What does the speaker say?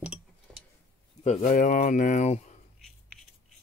But they are now.